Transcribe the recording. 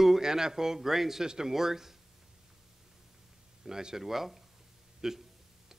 NFO grain system worth? And I said, well, just